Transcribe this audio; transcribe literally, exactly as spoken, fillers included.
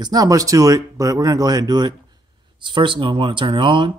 It's not much to it, but we're gonna go ahead and do it. So first, I'm gonna wanna turn it on.